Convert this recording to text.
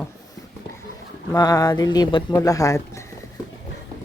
Malilibot mo lahat.